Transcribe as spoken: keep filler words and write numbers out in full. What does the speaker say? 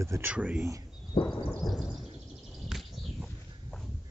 The tree.